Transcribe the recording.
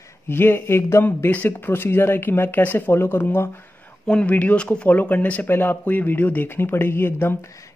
ये एकदम basic procedure है कि मैं कैसे फॉलो करूँगा। उन वीडियोस को फॉलो करने से पहले आपको ये वीडियो देखनी पड़ेगी एकदम।